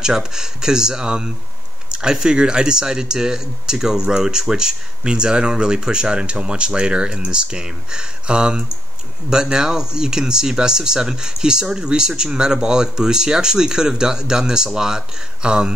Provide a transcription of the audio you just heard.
Matchup because I figured I decided to go Roach, which means that I don't really push out until much later in this game. But now you can see best of 7. He started researching metabolic boost. He actually could have done this a lot.